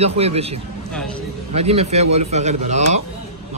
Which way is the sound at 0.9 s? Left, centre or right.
Centre.